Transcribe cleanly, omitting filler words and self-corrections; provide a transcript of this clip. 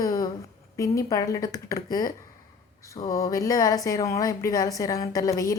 பின்னி படல் எடுத்துக்கிட்டு இருக்குது. ஸோ வெளில வேலை செய்கிறவங்களாம் எப்படி வேலை செய்கிறாங்கன்னு தெரில. வெயில்.